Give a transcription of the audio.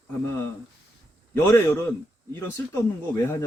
아마 열의 열은 이런 쓸데없는 거 왜 하냐.